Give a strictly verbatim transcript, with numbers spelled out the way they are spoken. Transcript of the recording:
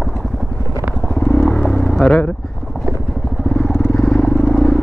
अरे अरे.